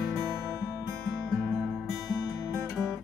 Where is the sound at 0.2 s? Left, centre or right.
Right.